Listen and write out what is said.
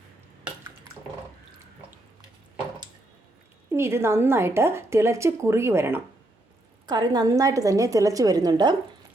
ഇനി ഇത് നന്നായിട്ട് തിളച്ച് കുറുകി വരണം. കറി നന്നായിട്ട് തന്നെ തിളച്ച് വരുന്നുണ്ട്.